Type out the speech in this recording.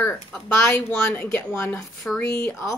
Buy one, get one free.